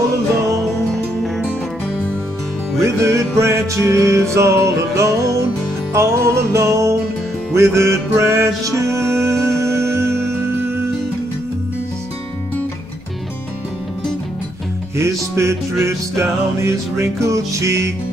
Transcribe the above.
Alone, withered branches all alone, all alone, withered branches. His spit drips down his wrinkled cheek.